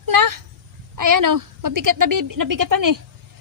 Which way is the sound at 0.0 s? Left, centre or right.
Right.